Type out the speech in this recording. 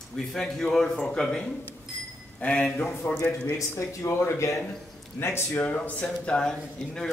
We thank you all for coming, and don't forget we expect you all again next year, same time in New York.